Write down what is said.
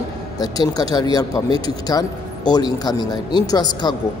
The 10 Qatar Riyal per metric ton, all incoming and intrastat cargo.